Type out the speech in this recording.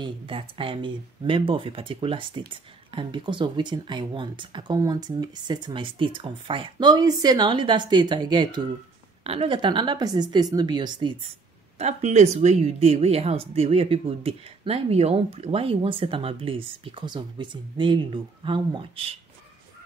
Me that I am a member of a particular state, and because of wetin I want, I can't want to set my state on fire. No, he say na only that state I get to. I no get another person's state, no be your state. That place where you dey, where your house dey, where your people dey, now be your own. Why you want set am ablaze? Because of wetin? Nelo, how much?